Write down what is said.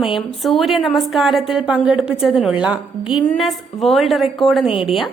സൂര്യ നമസ്കാരത്തിൽ പങ്കെടുപ്പിച്ചതിനുള്ള Guinness world record നേടിയ